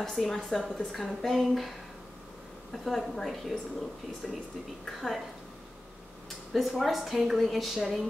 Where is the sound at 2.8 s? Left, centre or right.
Centre.